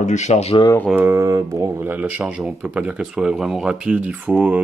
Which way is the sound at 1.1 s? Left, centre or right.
Right.